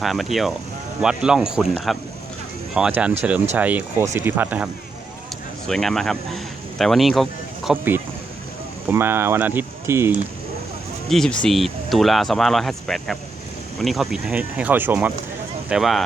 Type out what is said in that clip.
พามาเที่ยววัดล่องขุนนะครับ ของอาจารย์เฉลิมชัยโฆษิตพิพัฒน์นะครับ สวยงามมากครับ แต่วันนี้เขาปิด ผมมาวันอาทิตย์ที่ 24 ตุลา2558 ครับ วันนี้เขาปิดให้เข้าชมครับ แต่ว่า